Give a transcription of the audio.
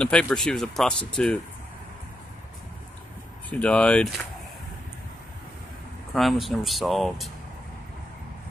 The paper she was a prostitute. She died. Crime was never solved.